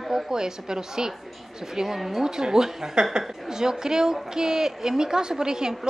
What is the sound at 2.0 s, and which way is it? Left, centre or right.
Speech, centre.